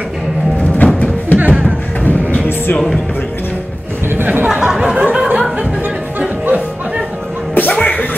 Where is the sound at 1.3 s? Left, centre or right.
Right.